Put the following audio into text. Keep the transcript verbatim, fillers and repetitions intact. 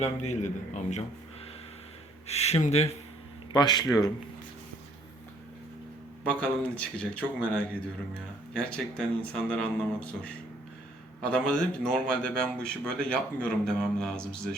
Değil dedi amcam. Şimdi başlıyorum. Bakalım ne çıkacak. Çok merak ediyorum ya. Gerçekten insanları anlamak zor. Adama dedim ki normalde ben bu işi böyle yapmıyorum demem lazım size.